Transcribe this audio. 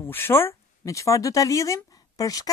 Mbushur, me çfarë do ta lidhim? Për.